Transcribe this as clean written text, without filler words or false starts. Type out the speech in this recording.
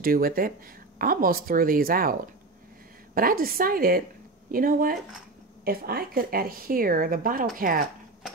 Do with it. I almost threw these out, but I decided, you know what? If I could adhere the bottle cap.